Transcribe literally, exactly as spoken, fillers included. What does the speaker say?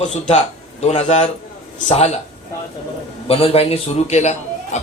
सुद्धा दोन हजार सहाला मनोजभाईंनी सुरू केला.